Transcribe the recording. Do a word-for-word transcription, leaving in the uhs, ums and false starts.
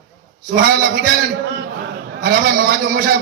সুবহানাল্লাহ কইতাই না? আর আমরা নমাজ।